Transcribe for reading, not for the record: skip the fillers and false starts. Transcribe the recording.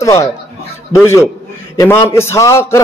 فتویٰ ہے۔ بوٗزِو، امام اسحاق۔